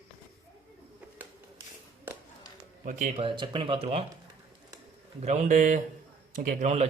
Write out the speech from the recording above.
Okay, இப்போ check பண்ணி பார்த்துருவோம். கிரவுண்டு ஓகே, கிரவுண்டில்.